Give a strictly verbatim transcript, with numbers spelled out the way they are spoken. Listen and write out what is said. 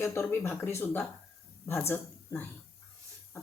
तर मी भाकरीसुद्धा भाजत नाही.